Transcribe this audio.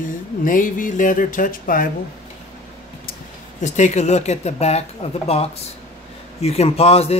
Navy Leather Touch Bible. Let's take a look at the back of the box. You can pause this.